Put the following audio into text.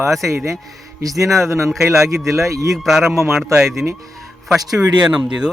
ಆಸೆ ಇದೆ. ಇಷ್ಟು ದಿನ ಅದು ನನ್ನ ಕೈಲಾಗಿದ್ದಿಲ್ಲ, ಈಗ ಪ್ರಾರಂಭ ಮಾಡ್ತಾ ಇದ್ದೀನಿ. First video ನಮ್ಮದಿದು.